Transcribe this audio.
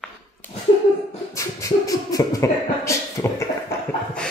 Что?